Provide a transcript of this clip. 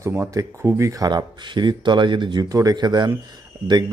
বাস্তুমতে খুবই খারাপ। সিঁড়ির তলায় যদি জুতো রেখে দেন দেখবেন।